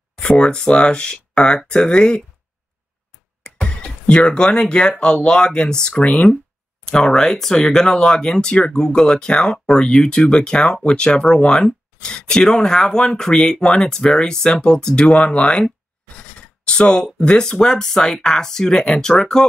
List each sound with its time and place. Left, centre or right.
0.2 s speech: centre
3.5 s speech: left
6.9 s speech: centre